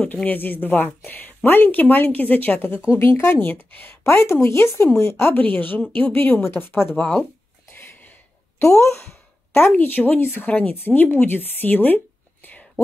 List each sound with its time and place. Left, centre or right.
0.0 s speech: left
3.3 s speech: left
5.3 s a woman's voice: left
6.3 s speech: left
7.7 s a sound: left
8.6 s a sound: left
9.8 s speech: left